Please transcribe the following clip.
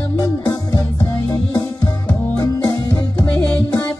មអព្រាសីកូននៅក្មេងម៉ែ។